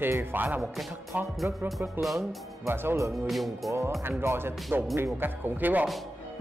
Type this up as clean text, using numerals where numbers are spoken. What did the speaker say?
Thì phải là một cái thất thoát rất rất rất lớn và số lượng người dùng của Android sẽ tụt đi một cách khủng khiếp không?